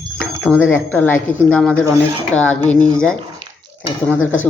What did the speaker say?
তোমাদের একটা লাইকে কিন্তু আমাদের অনেকটা আগিয়ে নিয়ে যায়, তাই তোমাদের কাছে।